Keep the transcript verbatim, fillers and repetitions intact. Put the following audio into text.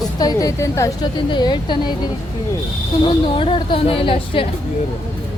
ಐತೈತೆ ಅಂತ ಅಷ್ಟೊತ್ತಿಂದ ಹೇಳ್ತಾನೆ ಇದ್ದೀನಿ. ಸುಮ್ಮನೆ ಓಡಾಡ್ತಾನೆ ಇಲ್ಲ ಅಷ್ಟೇ.